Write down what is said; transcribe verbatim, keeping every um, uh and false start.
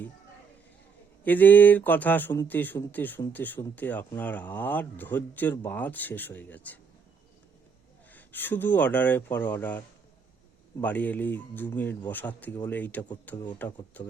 এদের কথা শুনতে শুনতে শুনতে শুনতে আপনার আর ধৈর্যের বাঁধ শেষ হয়ে গেছে। শুধু অর্ডারের পর অর্ডার, বাড়ি এলেই দু মিনিট বসার থেকে বলে এইটা করতে হবে, ওটা করতে হবে।